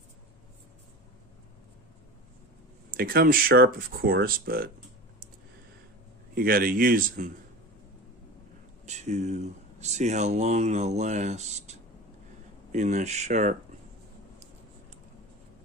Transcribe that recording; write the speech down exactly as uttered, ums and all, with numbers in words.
They come sharp, of course, but you gotta use them to see how long they'll last being this sharp.